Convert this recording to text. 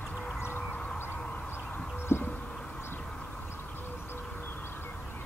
(no speech)